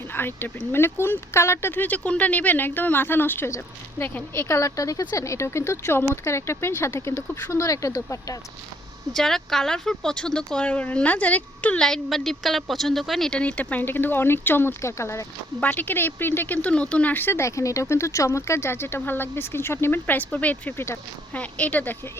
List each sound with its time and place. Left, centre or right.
0.1 s speech: left
4.4 s speech: left
9.1 s speech: centre; by 11.8 s left
11.8 s a woman's voice: centre
13.3 s speech: centre
14.8 s speech: left
15.6 s speech: left
20.7 s speech: left
21.3 s speech: left